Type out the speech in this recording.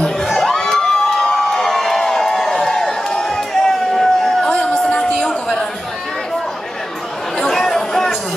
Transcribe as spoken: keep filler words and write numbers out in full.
Ohjelmassa nähtiin jonkun verran, jonkun verran musaa.